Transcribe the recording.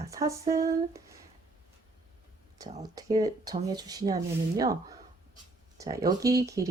삿은 자, 어떻게 정해 주시냐면은요. 자, 여기 길이.